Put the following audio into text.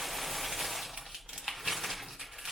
(no speech)